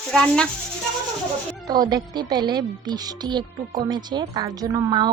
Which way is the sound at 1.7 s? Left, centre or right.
Centre.